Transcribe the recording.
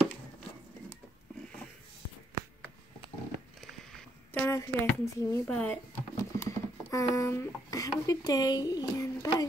Don't know if you guys can see me, but have a good day and bye.